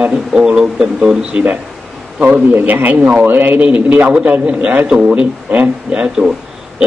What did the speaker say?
Ô Lô Kinh Tô Sida. Thôi bây giờ hãy ngồi ở đây đi, đừng có đi đâu hết trơn, ở chùa đi, ở chùa.